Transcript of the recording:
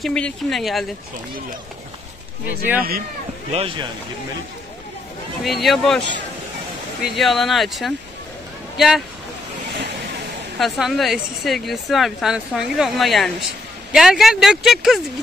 Kim bilir kimle geldin? Songül'le. Video. Bildiğim plaj yani, girmelik. Video boş. Video alanı açın. Gel. Hasan da eski sevgilisi var bir tane, Songül, onunla gelmiş. Gel gel, dökecek kız.